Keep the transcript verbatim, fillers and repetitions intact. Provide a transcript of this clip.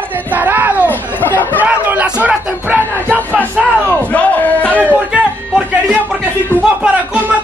De tarado! ¡Temprano! ¡Las horas tempranas ya han pasado! No, ¿sabes por qué? Porquería, porque si tú vas para coma,